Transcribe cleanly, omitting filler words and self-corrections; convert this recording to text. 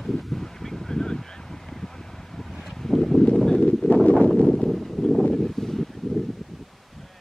(no speech)